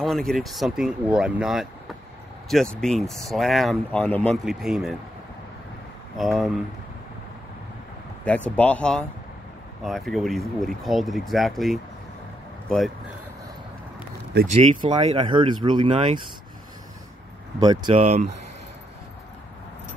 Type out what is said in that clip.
I want to get into something where I'm not just being slammed on a monthly payment. That's a Baja. I forget what he called it exactly, but the J-Flight I heard is really nice. But